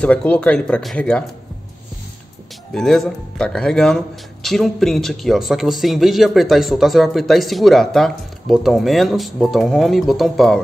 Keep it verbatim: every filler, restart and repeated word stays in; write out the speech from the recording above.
Você vai colocar ele pra carregar. Beleza? Tá carregando. Tira um print aqui, ó. Só que você, em vez de apertar e soltar, você vai apertar e segurar, tá? Botão menos, botão home, botão power.